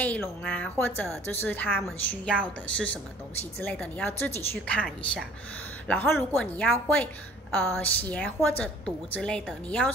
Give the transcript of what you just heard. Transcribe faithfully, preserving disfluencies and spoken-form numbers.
容啊，或者就是他们需要的是什么东西之类的，你要自己去看一下。然后如果你要会呃写或者读之类的，你要。